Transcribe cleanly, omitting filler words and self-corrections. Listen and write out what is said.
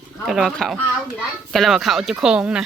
ก็แล้วว่าเขา ก็แล้วว่าเขาเจ้าของนะ